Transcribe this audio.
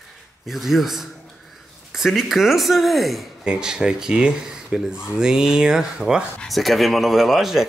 Meu Deus. Você me cansa, velho. Gente, aqui, belezinha. Ó. Você quer ver meu novo relógio, Jack?